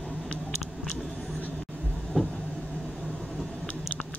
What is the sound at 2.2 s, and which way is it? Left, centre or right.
Vehicle, centre.